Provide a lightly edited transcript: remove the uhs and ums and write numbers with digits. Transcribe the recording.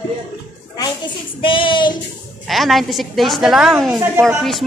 96 days. Ayan, 96 days na lang before Christmas.